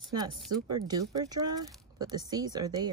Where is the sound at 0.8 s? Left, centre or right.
Centre.